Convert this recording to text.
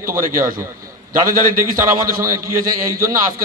বক্তব্য রেখে আসো। যাদের যাদের ডেকেছি তারা আমাদের সঙ্গে গিয়েছে, এই জন্য আজকে।